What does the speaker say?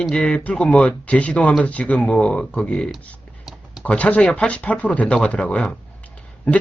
이제 풀고 뭐 재시동하면서 지금 뭐 거기 거의 찬성이 한 88% 된다고 하더라고요. 근데